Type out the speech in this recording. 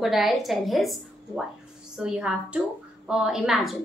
Crocodile tell his wife? So you have to imagine.